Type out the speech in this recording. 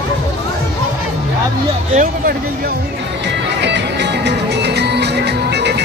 आप ये पे बैठ गई।